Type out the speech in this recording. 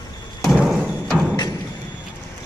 (no speech)